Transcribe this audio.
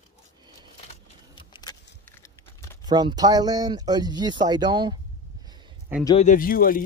From Thailand, Olivier Saidon. Enjoy the view,